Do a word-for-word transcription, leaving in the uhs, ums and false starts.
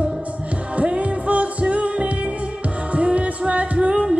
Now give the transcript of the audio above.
Painful to me, pierce right through me.